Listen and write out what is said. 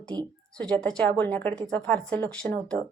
सुजाताच्या बोलण्याकडे तिचं फारसं लक्ष नव्हतं.